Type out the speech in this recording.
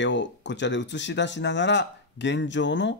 をこちらで映し出しながら、現状の